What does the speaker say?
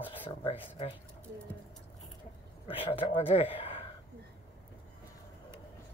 Hospital, basically. Which I don't want to do.